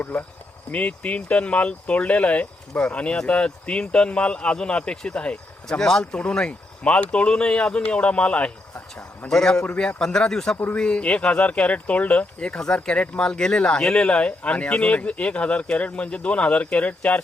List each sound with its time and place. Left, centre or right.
0.0 s speech: left
9.3 s speech: centre; by 17.2 s left